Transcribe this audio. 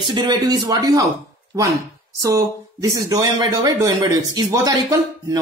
X derivative is what you have? 1. So this is dou m by dou y, dou n by dou x. Is both are equal? No.